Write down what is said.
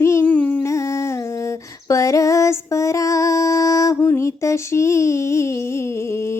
भिन्न परस्पराहुनी तशी.